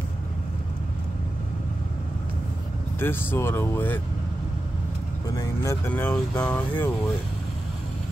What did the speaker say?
This sort of wet, but ain't nothing else down here wet.